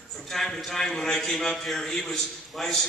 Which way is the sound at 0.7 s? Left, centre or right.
Centre.